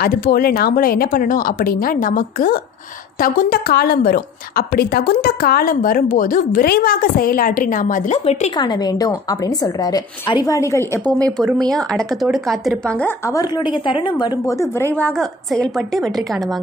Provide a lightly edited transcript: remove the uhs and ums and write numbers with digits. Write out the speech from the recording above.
அதுபோல் நாமளும் என்ன பண்ணணும் அப்படின்னா, நமக்கு தகுந்த காலம் வரும். அப்படி தகுந்த காலம் வரும்போது விரைவாக செயலாற்றி நாம் அதில் வெற்றி காண வேண்டும் அப்படின்னு சொல்கிறாரு. அறிவாளிகள் எப்போவுமே பொறுமையாக அடக்கத்தோடு காத்திருப்பாங்க. அவர்களுடைய தருணம் வரும்போது விரைவாக செயல்பட்டு வெற்றி காணுவாங்க.